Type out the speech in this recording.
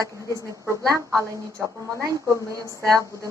Всяких різних проблем, але нічого, помаленьку ми все будемо.